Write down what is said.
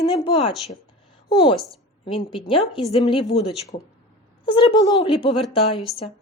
Не бачив. Ось, він підняв із землі вудочку. З риболовлі повертаюся.